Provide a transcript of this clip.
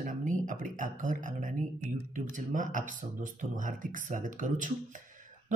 નામની આપણી આ ઘર આંગણાની યુટ્યુબ ચેનલમાં આપ સૌ દોસ્તોનું હાર્દિક સ્વાગત કરું છું.